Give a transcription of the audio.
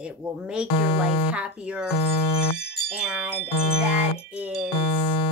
It will make your life happier. And that is